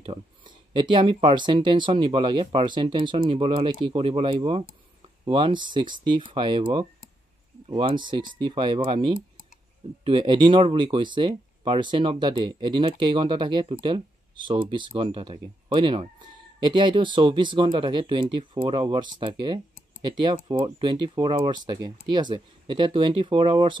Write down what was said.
হ'ল। এতিয়া আমি পাৰ্চেণ্টেজত নিব লাগে। পাৰ্চেণ্টেজত নিবলৈ হ'লে কি কৰিব লাগিব? 165ক আমি এদিনৰ বুলি কৈছে, percent of the day. এদিনত কেই ঘণ্টা থাকে? টোটেল 24 ঘণ্টা থাকে, হয়নে নহয়? এতিয়া এইটো 24 ঘণ্টা থাকে, 24 আৱাৰ্ছ থাকে। এতিয়া 24 আৱাৰ্ছ থাকে, ঠিক আছে। এতিয়া 24 আৱাৰ্ছ।